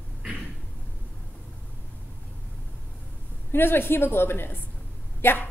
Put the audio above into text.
Who knows what hemoglobin is? Yeah.